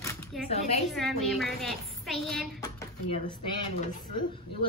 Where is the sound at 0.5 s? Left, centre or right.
Centre.